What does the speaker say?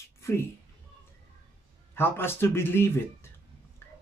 Free. Help us to believe it.